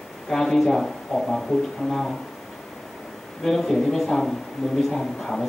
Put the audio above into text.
กล้าที่จะออกมาพูดข้างหน้า ด้วยน้ำเสียงที่ไม่สั่นมือไม่สั่นขาไม่